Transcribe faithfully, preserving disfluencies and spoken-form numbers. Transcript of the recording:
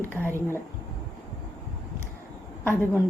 കാര്യങ്ങൾ. അതുകൊണ്ട്.